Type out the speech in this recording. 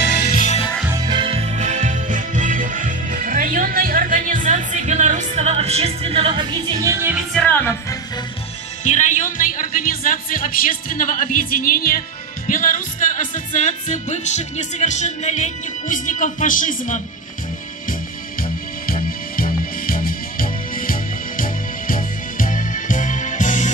Районной организации Белорусского общественного объединения ветеранов и районной организации общественного объединения Белорусская ассоциация бывших несовершеннолетних узников фашизма.